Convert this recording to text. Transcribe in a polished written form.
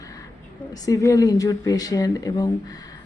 Severely injured patient এবং।